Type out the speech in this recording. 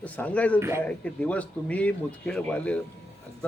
तर सांगायचं काय की दिवस तुम्ही मुदखेडवाले एकदम.